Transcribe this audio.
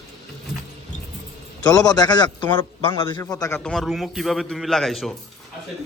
চলো বা দেখা যাক তোমার বাংলাদেশের পতাকা তোমার রুমও কিভাবে তুমি লাগাইছো।